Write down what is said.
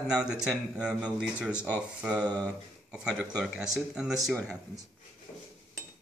Now the 10 milliliters of hydrochloric acid, and let's see what happens.